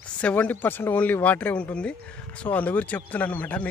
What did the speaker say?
70% only వాటరే ఉంటుంది. So అందు గురించి చెప్తున్నాను అనమాట.